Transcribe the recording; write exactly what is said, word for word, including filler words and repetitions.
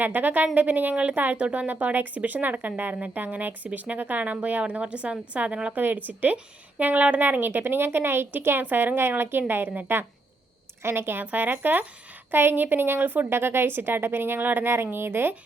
അതൊക്കെ കണ്ട് പിന്നെ ഞങ്ങൾ താഴത്തോട്ട് വന്നപ്പോൾ അവിടെ എക്സിബിഷൻ നടക്കണ്ടായിരുന്നു കേട്ടോ. അങ്ങനെ എക്സിബിഷനൊക്കെ കാണാൻ പോയി അവിടെ നിന്ന് കുറച്ച് സാ- സാധനങ്ങളൊക്കെ മേടിച്ചിട്ട് ഞങ്ങൾ അവിടെ നിന്ന് ഇറങ്ങിയിട്ട് പിന്നെ ഞങ്ങൾക്ക് നൈറ്റ് ക്യാമ്പ് ഫയറും കാര്യങ്ങളൊക്കെ ഉണ്ടായിരുന്നു കേട്ടോ. അങ്ങനെ ക്യാമ്പ് ഫയറൊക്കെ കഴിഞ്ഞ് പിന്നെ ഞങ്ങൾ ഫുഡൊക്കെ കഴിച്ചിട്ടാട്ടോ പിന്നെ ഞങ്ങൾ അവിടെ നിന്ന് ഇറങ്ങിയത്.